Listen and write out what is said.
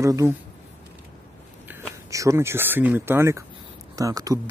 Ряду. Чорний чи синій металік. Так, тут.